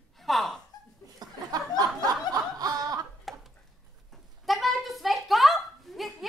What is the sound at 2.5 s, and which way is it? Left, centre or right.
Snicker, right.